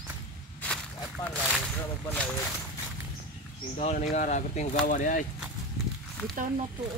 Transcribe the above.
Apa lang, dira magbalay. Tingdaw na ning ara, perting gawa di ay. Bitaw na to.